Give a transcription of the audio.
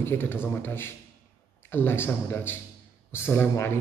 Ta ta zama tashi. Allah ya sa mu dace. Assalamu alaikum.